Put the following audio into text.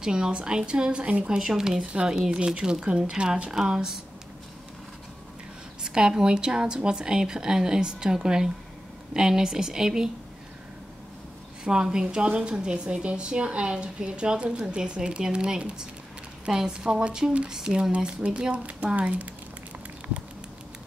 Those items. Any question, please feel easy to contact us. Skype, WeChat, WhatsApp, and Instagram. And this is Abby from PinkJordan23.cn and PinkJordan23.net. Thanks for watching. See you next video. Bye.